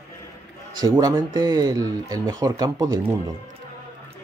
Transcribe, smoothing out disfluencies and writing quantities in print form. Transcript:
Seguramente el mejor campo del mundo.